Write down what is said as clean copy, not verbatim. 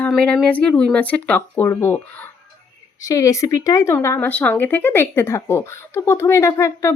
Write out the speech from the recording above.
আমের আমি আজকে রুই মাছের টক করব। সেই রেসিপিটাই তোমরা আমার সঙ্গে থেকে দেখতে থাকো। তো প্রথমে দেখো একটা